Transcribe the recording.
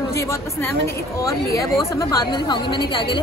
मुझे बहुत पसंद है। मैंने एक और लिया है, वो सब मैं बाद में दिखाऊंगी मैंने क्या क्या लिया।